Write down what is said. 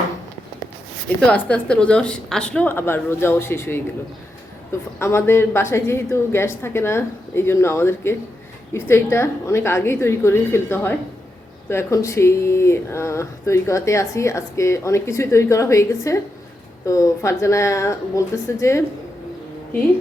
এই তো আস্তে আস্তে রোজাও আসলো, আবার রোজাও শেষ হয়ে গেল। তো আমাদের বাসায় যেহেতু গ্যাস থাকে না, এই জন্য আমাদেরকে ইফতারিটা অনেক আগেই তৈরি করে ফেলতে হয়। তো এখন সেই তৈরি করাতে আছি। আজকে অনেক কিছুই তৈরি করা হয়ে গেছে। তো ফারজানা বলতেছে যে কি।